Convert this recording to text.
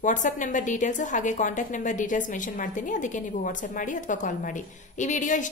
WhatsApp number details ಹಾಗೆ contact number details mention ಮಾಡ್ತೀನಿ, ಅದಕ್ಕೆ ನೀವು ವಾಟ್ಸ್ಆಪ್ ಮಾಡಿ ಅಥವಾ ಕಾಲ್ ಮಾಡಿ. ಈ ವಿಡಿಯೋ ಇಷ್ಟ.